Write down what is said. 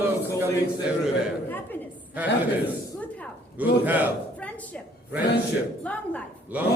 Colleagues everywhere. Happiness. Happiness. Good health. Good health. Friendship. Friendship. Long life. Long